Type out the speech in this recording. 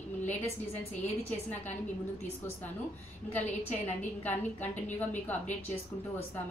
Latest designs ఏది చేసినా కానీ మీ ముందుకు తీసుకొస్తాను. ఇంకా లేట్ చేయనండి, ఇంకా అన్ని కంటిన్యూగా మీకు అప్డేట్ చేసుకుంటూ వస్తాము.